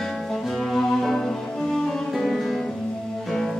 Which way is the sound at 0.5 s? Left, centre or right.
Centre.